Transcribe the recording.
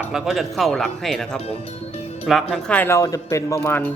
เราก็จะเข้าหลักให้นะครับผม หลักทางค่ายเราจะเป็นประมาณ